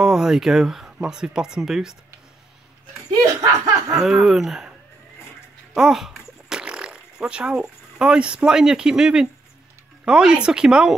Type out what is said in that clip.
Oh, there you go. Massive bottom boost. Oh, oh, watch out. Oh, he's splatting you. Keep moving. Oh, you took him out.